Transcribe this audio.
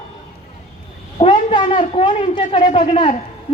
कोण जाणार, कोण यांच्याकडे बघणार?